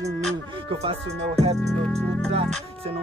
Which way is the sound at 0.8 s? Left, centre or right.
Right.